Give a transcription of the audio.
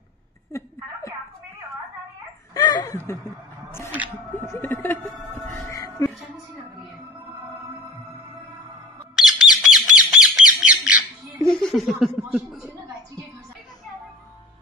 Hello, क्या आपको मेरी आवाज आ रही है? बेचैनी सी लग रही है। मुझे ना गायत्री के घर।